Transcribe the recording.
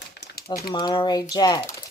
of Monterey Jack.